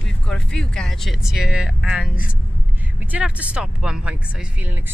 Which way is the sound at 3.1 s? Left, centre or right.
Centre.